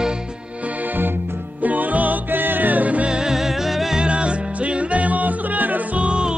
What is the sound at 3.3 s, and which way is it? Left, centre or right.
Music, centre.